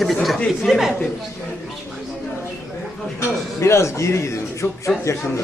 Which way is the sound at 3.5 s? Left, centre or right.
Left.